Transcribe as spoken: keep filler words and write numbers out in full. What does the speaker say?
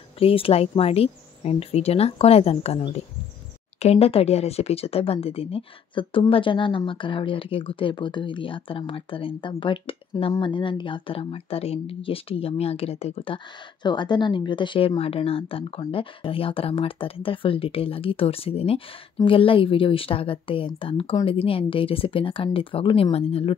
Please like ಮಾಡಿ and ವಿಡಿಯೋನ ಕೊನೆ ತನಕ ನೋಡಿ. ಕೆಂಡ ತಡಿಯ ರೆಸಿಪಿ ಜೊತೆ ಬಂದಿದ್ದೀನಿ. ಸೊ ತುಂಬ ಜನ ನಮ್ಮ ಕರಾವಳಿಯವರಿಗೆ ಗೊತ್ತಿರ್ಬೋದು ಇದು ಯಾವ ಥರ ಮಾಡ್ತಾರೆ ಅಂತ. ಬಟ್ ನಮ್ಮ ಮನೆಯಲ್ಲಿ ಯಾವ ಥರ ಮಾಡ್ತಾರೆ, ಎಷ್ಟು ಯಮ್ಮಿ ಆಗಿರುತ್ತೆ ಗೊತ್ತಾ. ಸೊ ಅದನ್ನು ನಿಮ್ಮ ಜೊತೆ ಶೇರ್ ಮಾಡೋಣ ಅಂತ ಅಂದ್ಕೊಂಡೆ. ಯಾವ ಥರ ಮಾಡ್ತಾರೆ ಅಂತ ಫುಲ್ ಡೀಟೇಲಾಗಿ ತೋರಿಸಿದ್ದೀನಿ. ನಿಮಗೆಲ್ಲ ಈ ವಿಡಿಯೋ ಇಷ್ಟ ಆಗುತ್ತೆ ಅಂತ ಅಂದ್ಕೊಂಡಿದ್ದೀನಿ. ಆ್ಯಂಡ್ ಈ ರೆಸಿಪಿನ ಖಂಡಿತವಾಗ್ಲೂ ನಿಮ್ಮ ಮನೆಯಲ್ಲೂ.